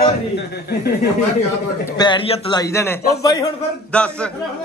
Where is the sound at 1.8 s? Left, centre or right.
Centre.